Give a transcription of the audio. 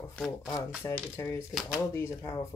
Sagittarius, because all of these are powerful.